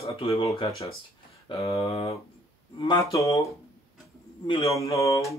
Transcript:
A tu je veľká časť. Má to milión.